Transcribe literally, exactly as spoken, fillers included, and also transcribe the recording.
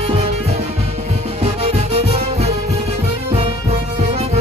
(no speech)